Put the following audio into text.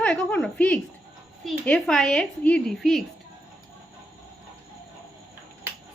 হয় কখনো? Fixed. Fixed. FIXED, fixed.